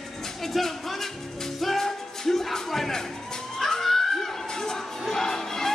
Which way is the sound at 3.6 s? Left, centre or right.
Centre.